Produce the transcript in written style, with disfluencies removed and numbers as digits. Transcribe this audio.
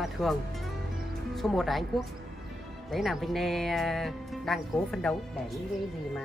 Thường số 1 ở Anh Quốc. Đấy là Vinh Lê đang cố phấn đấu để những cái gì mà.